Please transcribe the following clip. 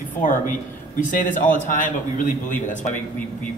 Before, we say this all the time, but we really believe it. That's why we